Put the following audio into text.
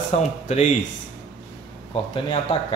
São três. Cortando em atacado.